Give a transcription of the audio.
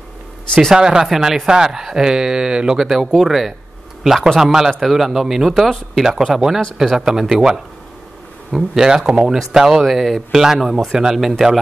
Si sabes racionalizar lo que te ocurre, las cosas malas te duran 2 minutos y las cosas buenas exactamente igual. Llegas como a un estado de plano emocionalmente hablando.